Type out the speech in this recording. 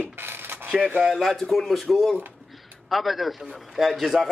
شيخ، لا تكون مشغول. أبدا سلام. جزاك.